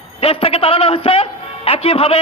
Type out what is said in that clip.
দেশ থেকে তাড়ানো হয়েছে, একইভাবে।